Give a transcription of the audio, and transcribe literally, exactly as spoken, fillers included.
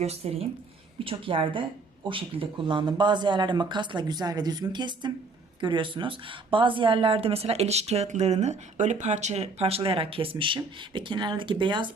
Göstereyim. Birçok yerde o şekilde kullandım. Bazı yerlerde makasla güzel ve düzgün kestim. Görüyorsunuz. Bazı yerlerde mesela el iş kağıtlarını öyle parça, parçalayarak kesmişim. Ve kenarındaki beyaz